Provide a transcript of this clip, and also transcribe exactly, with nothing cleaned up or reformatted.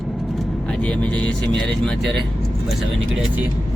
આજે અમે જઈએ છીએ મેરેજમાં. અત્યારે બસ હવે નીકળ્યા છીએ.